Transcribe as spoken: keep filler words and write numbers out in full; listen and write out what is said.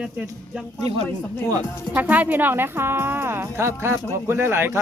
มีหอนพวก ทักทายพี่น้องนะคะ ครับครับขอบคุณหลาย ๆ ครับ.